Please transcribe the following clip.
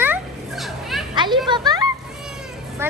Ali Baba.